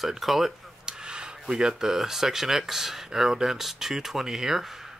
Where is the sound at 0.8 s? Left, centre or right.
Centre.